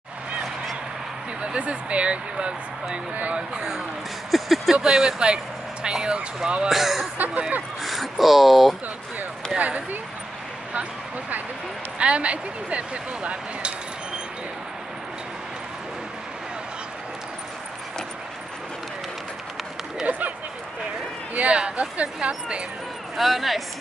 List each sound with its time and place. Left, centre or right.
1.4 s speech: right
4.3 s speech: centre
4.8 s speech: centre
6.7 s speech: centre
9.6 s speech: right
20.1 s a sound: right
21.4 s speech: right
23.1 s speech: centre